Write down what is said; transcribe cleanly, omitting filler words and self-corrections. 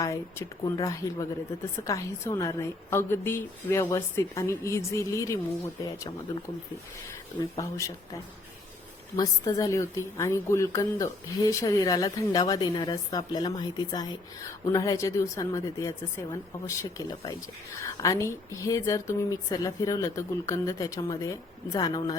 चिटकून राहील वगैरे, तर तसं काहीच होणार नाही. अगदी व्यवस्थित आणि इझिली रिमूव्ह होते याच्यामधून कुल्फी. तुम्ही पाहू शकताय, मस्त झाली होती. आणि गुलकंद हे शरीराला थंडावा देणारं असतं, आपल्याला माहितीच आहे. उन्हाळ्याच्या दिवसांमध्ये ते याचं सेवन अवश्य केलं पाहिजे. आणि हे जर तुम्ही मिक्सरला फिरवलं तर गुलकंद त्याच्यामध्ये जाणवणार.